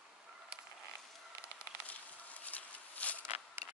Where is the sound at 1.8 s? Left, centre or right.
Left.